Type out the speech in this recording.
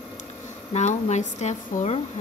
Now my step 4.